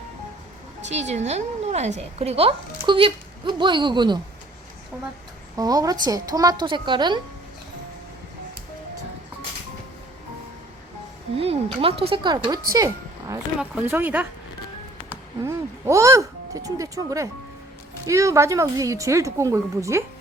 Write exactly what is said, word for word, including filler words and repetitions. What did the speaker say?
치즈는 노란색. 그리고 그 위에 이거 뭐야 이거 이거는? 토마토. 어, 그렇지. 토마토 색깔은 음, 토마토 색깔. 그렇지. 아주 막 건성이다. 음, 어, 대충 대충 그래. 이 마지막 위에 이 제일 두꺼운 거 이거 뭐지?